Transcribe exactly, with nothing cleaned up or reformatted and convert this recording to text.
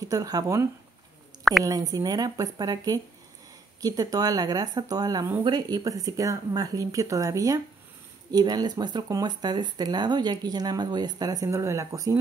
El jabón en la encinera, pues para que quite toda la grasa, toda la mugre, y pues así queda más limpio todavía. Y vean, les muestro cómo está de este lado. Ya aquí ya nada más voy a estar haciendo lo de la cocina.